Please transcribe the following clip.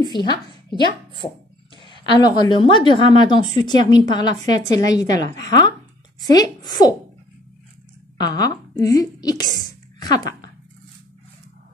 فيها هي faux. Alors, le mois de Ramadan se termine par la fête l'Aïd al-Adha, c'est faux. A, U, X. خطأ.